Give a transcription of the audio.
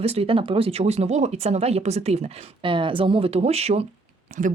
Ви стоїте на порозі чогось нового, і це нове є позитивне. За умови того, що ви